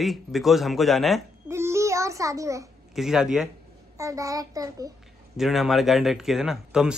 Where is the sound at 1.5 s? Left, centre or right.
Centre.